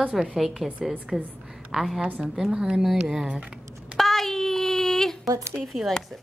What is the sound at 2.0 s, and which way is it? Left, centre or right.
Speech, right.